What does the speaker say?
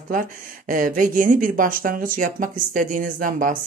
Ve yeni bir başlangıç yapmak istediğinizden bahsediyor.